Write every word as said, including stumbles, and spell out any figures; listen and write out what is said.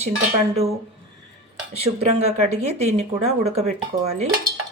చింతపండు శుభ్రంగా కడిగి దీన్ని కూడా ఉడకబెట్టుకోవాలి.